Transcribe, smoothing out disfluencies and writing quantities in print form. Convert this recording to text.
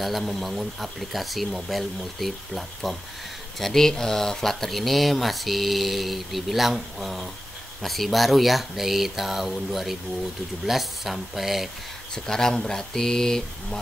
Dalam membangun aplikasi mobile multiplatform. Jadi Flutter ini masih dibilang masih baru ya, dari tahun 2017 sampai sekarang berarti.